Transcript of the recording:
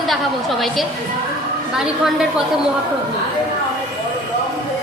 দেখাবো সবাইকে। বাড়িখণ্ডের পথে মহাপ্রভু।